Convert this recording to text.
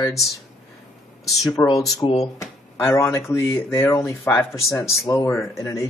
Super old school. Ironically, they are only 5% slower in an